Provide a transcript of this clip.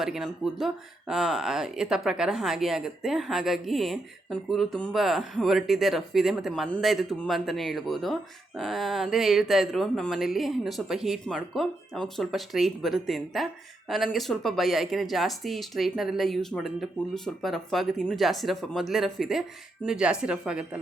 ನನ್ನ ಕೂದಲು ಯಥಾ ಪ್ರಕಾರ ಹಾಗೆ ಆಗುತ್ತೆ. ಹಾಗಾಗಿ ನನ್ನ ಕೂದಲು ತುಂಬ ಒರಟಿದೆ, ರಫ್ ಇದೆ ಮತ್ತು ಮಂದ ಇದೆ ತುಂಬ ಅಂತಲೇ ಹೇಳ್ಬೋದು. ಅದೇ ಹೇಳ್ತಾಯಿದ್ರು ನಮ್ಮ ಮನೇಲಿ, ಇನ್ನೂ ಸ್ವಲ್ಪ ಹೀಟ್ ಮಾಡ್ಕೊ, ಅವಾಗ ಸ್ವಲ್ಪ ಸ್ಟ್ರೈಟ್ ಬರುತ್ತೆ ಅಂತ. ನನಗೆ ಸ್ವಲ್ಪ ಭಯ, ಯಾಕೆಂದರೆ ಜಾಸ್ತಿ ಸ್ಟ್ರೈಟ್ನರೆಲ್ಲ ಯೂಸ್ ಮಾಡೋದ್ರಿಂದ ಕೂದಲು ಸ್ವಲ್ಪ ರಫ್ ಆಗುತ್ತೆ, ಇನ್ನೂ ಜಾಸ್ತಿ ರಫ್, ಮೊದಲೇ ರಫ್ ಇದೆ, ಇನ್ನೂ ಜಾಸ್ತಿ ರಫ್ ಆಗುತ್ತಲ್ಲ.